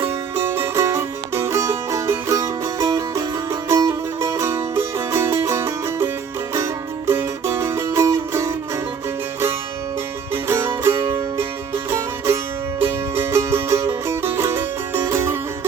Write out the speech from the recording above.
(no speech)